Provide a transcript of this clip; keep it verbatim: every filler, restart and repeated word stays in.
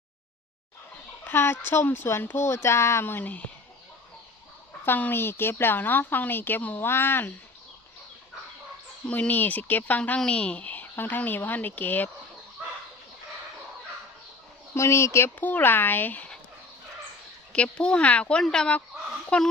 พาชมสวนผู้จ้ามื้อนี้ ฟังนี่เก็บแล้วเนาะฟังนี่เก็บหมู่ว่าน มื้อนี้สิเก็บฟังทางนี้ฟังทางนี้บ่ทันได้เก็บ มื้อนี้เก็บผู้หลาย เก็บผู้หาคนแต่ว่าคน